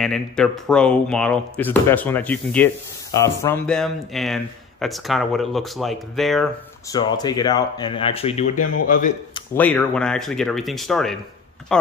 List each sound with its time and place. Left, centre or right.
0.0 s speech: centre
6.9 s speech: centre
9.3 s speech: centre